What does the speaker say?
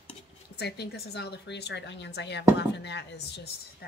Because I think this is all the freeze-dried onions I have left, and that is just,